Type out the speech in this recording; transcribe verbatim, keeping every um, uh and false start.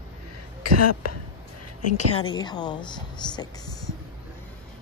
Cup and Caddy Halls six.